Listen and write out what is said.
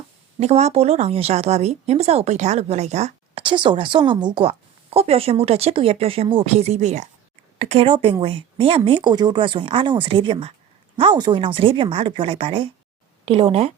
နေကဘာပိုလို့တောင်ရွံရှာသွားပြီးမင်းပါးစပ်ကိုပိတ်ထားလို့ပြောလိုက်ကအချစ်ဆိုတာစွန့်လွှတ်မှုကွာကိုပျော်ရွှင်မှုထက်ချစ်သူရဲ့ပျော်ရွှင်မှုကိုဖြည့်ဆည်းပေးတာတကယ်တော့ပင်ကွင်မင်းကမင်းကိုကျိုးအတွက်ဆိုရင်အားလုံးကိုစတေးပစ်မှာငါ့ကိုဆိုရင်တော့စတေးပစ်မှာလို့ပြောလိုက်ပါတယ်ဒီလိုနဲ့။